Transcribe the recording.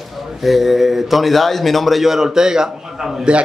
Tony Dize, mi nombre es Joel Ortega. De